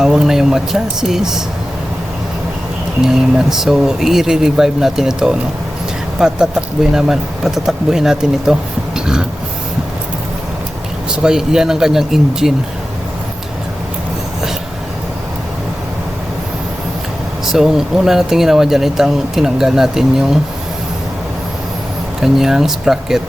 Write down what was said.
Kalawang na yung mga chassis. Tingnan naman. So, i-revive natin ito, no? Patatakbuhin natin ito. So, yan ang kanyang engine. So, ang una natin ginawa dyan, itang tinanggal natin yung kanyang sprocket.